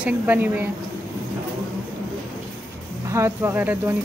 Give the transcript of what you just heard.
Sink बनी हुई है, हाथ वगैरह धोने।